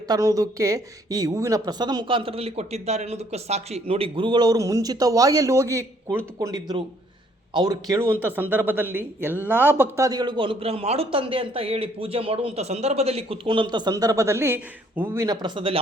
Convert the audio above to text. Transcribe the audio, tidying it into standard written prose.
ಅನ್ನೋದಕ್ಕೆ ಈ ಹೂವಿನ ಪ್ರಸಾದ ಮುಖಾಂತರದಲ್ಲಿ ಕೊಟ್ಟಿದ್ದಾರೆ ಅನ್ನೋದಕ್ಕೆ ಸಾಕ್ಷಿ. ನೋಡಿ, ಗುರುಗಳವರು ಮುಂಚಿತವಾಗಿ ಅಲ್ಲಿ ಹೋಗಿ ಕುಳಿತುಕೊಂಡಿದ್ದರು. ಅವರು ಕೇಳುವಂಥ ಸಂದರ್ಭದಲ್ಲಿ ಎಲ್ಲ ಭಕ್ತಾದಿಗಳಿಗೂ ಅನುಗ್ರಹ ಮಾಡು ತಂದೆ ಅಂತ ಹೇಳಿ ಪೂಜೆ ಮಾಡುವಂಥ ಸಂದರ್ಭದಲ್ಲಿ, ಕುತ್ಕೊಂಡಂಥ ಸಂದರ್ಭದಲ್ಲಿ ಹೂವಿನ ಪ್ರಸಾದದಲ್ಲಿ.